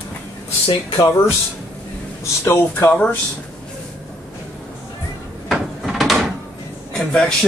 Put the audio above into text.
Sink covers, stove covers, convection.